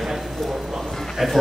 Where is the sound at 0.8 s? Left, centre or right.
Centre.